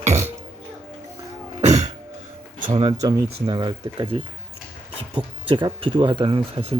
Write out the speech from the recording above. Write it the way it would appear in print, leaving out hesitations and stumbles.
전환점이 지나갈 때까지 기폭제가 필요하다는 사실.